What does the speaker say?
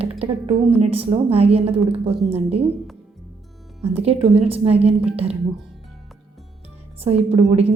కరెక్ట్గా 2 మినిట్స్లో మ్యాగీ అన్నది ఉడికిపోతుందండి. అందుకే 2 మినిట్స్ మ్యాగీ అని పెట్టారేమో. సో ఇప్పుడు ఉడికిన.